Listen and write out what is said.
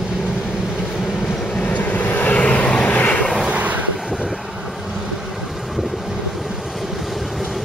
(no speech)